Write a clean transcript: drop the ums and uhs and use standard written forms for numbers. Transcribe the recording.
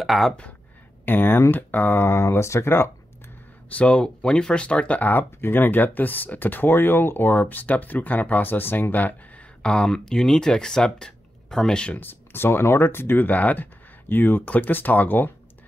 App, and let's check it out. So when you first start the app, you're gonna get this tutorial or step through kind of process saying that you need to accept permissions. So in order to do that, you click this toggle.